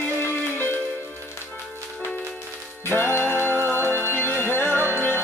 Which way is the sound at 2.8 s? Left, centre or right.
Left.